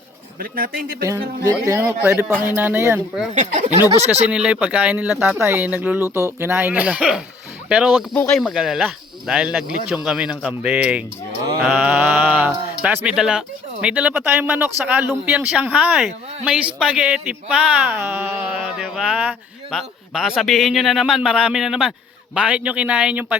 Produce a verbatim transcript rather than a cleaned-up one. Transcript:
Balik natin, hindi balik na lang Tingnan, tingnan mo, pwede pa kay nanay yan. Inubos kasi nila yung pagkain nila tatay, eh, nagluluto, kinain nila. Pero wag po kayo mag-alala dahil naglitsyon kami ng kambing. Ah, tapos may dala, may dala pa tayong manok saka lumpiang Shanghai. May spaghetti pa. Oh, di ba? Ba- baka sabihin nyo na naman, marami na naman. Bakit nyo kinain yung pag